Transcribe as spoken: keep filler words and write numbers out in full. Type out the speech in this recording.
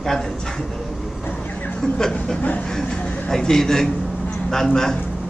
การหายใจนะอย่างนี้ อีกทีหนึ่งดันมา